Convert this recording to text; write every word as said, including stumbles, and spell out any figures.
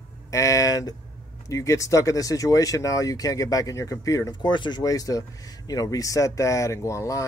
And you get stuck in this situation now, you can't get back in your computer. And of course, there's ways to, you know, reset that and go online.